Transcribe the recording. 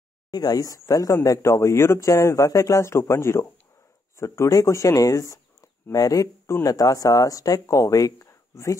Hey guys, welcome back to our YouTube channel Wi-Fi Class 2.0. So today question is, married to Natasha Stankovic, which